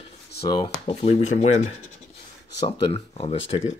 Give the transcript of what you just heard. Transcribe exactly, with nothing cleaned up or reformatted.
So hopefully we can win something on this ticket.